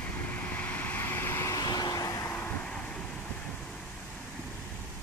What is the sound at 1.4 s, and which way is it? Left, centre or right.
Vehicle, left.